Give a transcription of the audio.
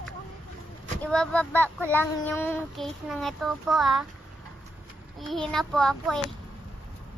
Ibababa ko lang yung case ng ito po ah. Ihi na po ako eh.